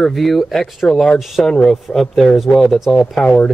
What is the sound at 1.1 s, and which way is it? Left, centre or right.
Speech, centre.